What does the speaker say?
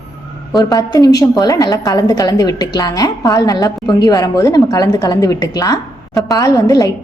ஒரு 10 நிமிஷம் போல் நல்லா கலந்து கலந்து விட்டுக்கலாங்க. பால் நல்லா பொங்கி வரும்போது நம்ம கலந்து கலந்து விட்டுக்கலாம். இப்போ பால் வந்து லைட்டாக